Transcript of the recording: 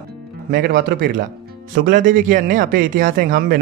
මේකට වතුර පිරিলা. සුගලා දේවිය කියන්නේ අපේ ඉතිහාසයෙන් හම්බෙන.